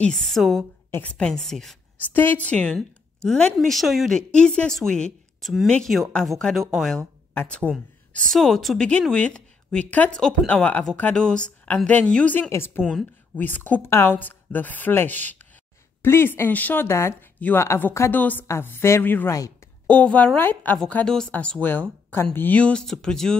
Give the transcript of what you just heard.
is so expensive. Stay tuned. Let me show you the easiest way to make your avocado oil at home. So to begin with, we cut open our avocados and then using a spoon, we scoop out the flesh. Please ensure that your avocados are very ripe. Overripe avocados as well can be used to produce